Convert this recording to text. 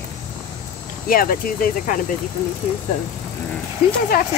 Yeah, but Tuesdays are kind of busy for me too, so Tuesdays are actually